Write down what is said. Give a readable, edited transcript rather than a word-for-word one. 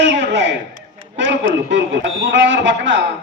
కోరుకొల్లు కోరుకొల్లు సద్గుణరావు గారు పక్కన.